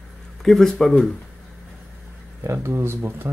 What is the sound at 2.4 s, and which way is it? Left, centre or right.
Speech, right.